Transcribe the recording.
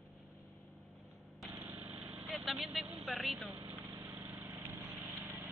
También tengo un perrito.